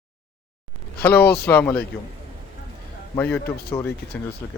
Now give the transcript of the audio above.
Hello, അസ്സലാമു അലൈക്കും. My YouTube story kitchen ന്യൂസിലേക്ക്.